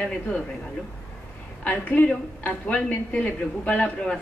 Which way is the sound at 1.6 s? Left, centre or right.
Left.